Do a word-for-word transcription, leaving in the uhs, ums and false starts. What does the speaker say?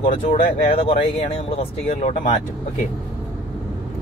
കുറച്ചുകൂടെ വേഗത കുറയുകയാണെങ്കിൽ നമ്മൾ ഫസ്റ്റ് ഗിയറിലോട്ട് മാറ്റും. ഓക്കെ.